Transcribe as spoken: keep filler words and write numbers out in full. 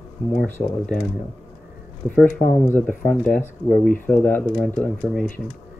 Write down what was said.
Morsel of downhill. The first problem was at the front desk where we filled out the rental information.